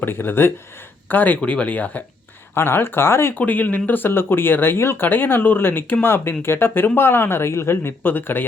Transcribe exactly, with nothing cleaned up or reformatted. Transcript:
படுகிறது காரைக்குடி வழியாக. ஆனால் காரைக்குடியில் நின்று செல்லக்கூடிய ரயில் கடையநல்லூரில் நிற்குமா அப்படின்னு கேட்டால் பெரும்பாலான ரயில்கள் நிற்பது கிடையாது.